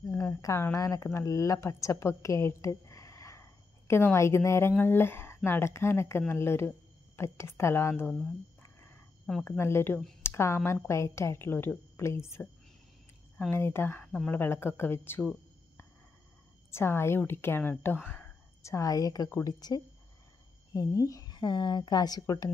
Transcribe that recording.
കാണാനൊക്കെ നല്ല പച്ചപ്പൊക്കെ ആയിട്ട് എനിക്കൊന്ന് വൈകുന്നേരങ്ങളിൽ നടക്കാനൊക്കെ നല്ലൊരു പറ്റിയ സ്ഥലമാണെന്ന് തോന്നുന്നു. നമുക്ക് നല്ലൊരു calm and quiet ആയിട്ടുള്ളൊരു പ്ലേസ്. അങ്ങനെ ഇതാ നമ്മൾ വിളക്കൊക്കെ വെച്ചു, ചായ കുടിക്കുകയാണ് കേട്ടോ. ചായയൊക്കെ കുടിച്ച് ഇനി കാശിക്കുട്ടൻ.